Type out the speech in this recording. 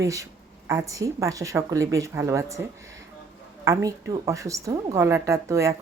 বেশ আছি, বাসা সকলে বেশ ভালো আছে। আমি একটু অসুস্থ, গলাটা তো।